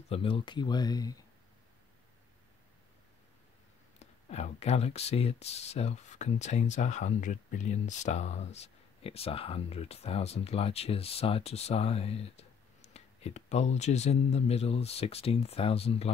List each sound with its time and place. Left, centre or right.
0.1 s speech: left
4.0 s speech: left